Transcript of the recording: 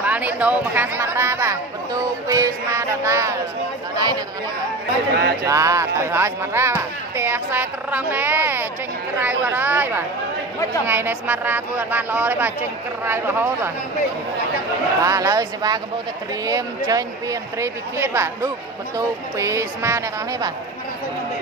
បាល់នេះដូរមកខាងស្មាត់រ៉ាបាទ បន្ទូ2ស្មើដដែលដដែលអ្នកទាំងអស់បាទ។ ទៅហើយស្មាត់រ៉ាបាទ ផ្ទះខ្សែត្រង់ណែចេញក្រៅបាត់ហើយបាទ។ ថ្ងៃនេះស្មាត់រ៉ាធ្វើអត់បានល្អទេបាទ ចេញក្រៅរហូតបាទ។ បាទ ឥឡូវសេវាកំពុងតែត្រៀមចេញពីអន្ត្រីពីគៀតបាទ ឌូកបន្ទូ2ស្មើអ្នកទាំងនេះបាទ។